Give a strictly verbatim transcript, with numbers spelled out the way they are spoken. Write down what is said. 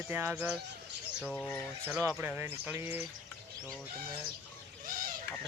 ત્યાં આગળ. તો ચલો, આપણે હવે નીકળીએ. તો તમે આપણે.